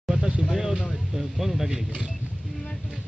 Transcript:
था सुबह और कौन उठा के ले गया?